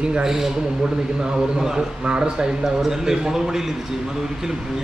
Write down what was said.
കാര്യങ്ങളൊക്കെ മുമ്പോട്ട് നിൽക്കുന്ന ആ ഒരു നമുക്ക് നാടൻ സ്റ്റൈലിന്റെ ആ ഒരു ചിലർ മുളക് പൊടിയിൽ ഇത് ചെയ്യും, അത് ഒരിക്കലും.